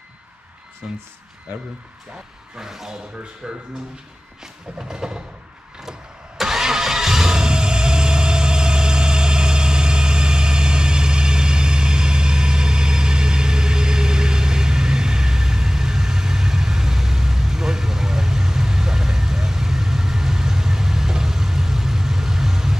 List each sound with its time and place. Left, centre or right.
0.8 s speech: right
2.5 s music: centre
3.4 s speech: centre
4.4 s music: centre
5.8 s vehicle: centre